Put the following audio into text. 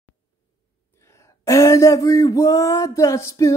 And every word that spills.